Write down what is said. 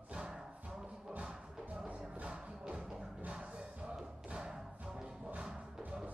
Uptown, funk you up. Uptown, funk you up. I said uptown, funk you up.